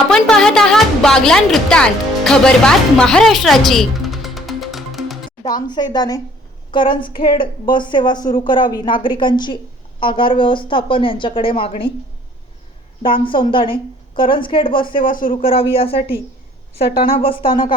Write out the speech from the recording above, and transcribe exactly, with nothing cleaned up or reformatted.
आपण पाहत आहात बागलाण वृत्तांत, खबरबात महाराष्ट्राची. डांग सैंदाणे करंजखेड बस सेवा सुरू करावी, नागरिकांची आगार व्यवस्थापन यांच्याकडे मागणी. डांग सौंदाणे करंजखेड बस सेवा सुरू करावी यासाठी सटाणा बसस्थानक.